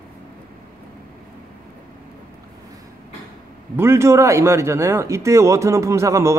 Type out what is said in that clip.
물 줘라 이 말이잖아요. 이때 water는 품사가 뭐가?